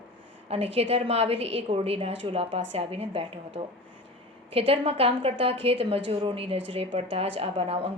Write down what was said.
અને ખેતરમાં આવેલી એક ઓરડીના ચૂલા પાસે આવીને બેઠો હતો. ખેતરમાં કામ કરતા ખેત મજૂરોની નજરે પડતા જ આ બનાવ અંગે.